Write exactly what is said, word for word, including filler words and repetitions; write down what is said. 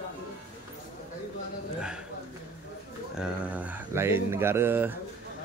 Uh, lain negara.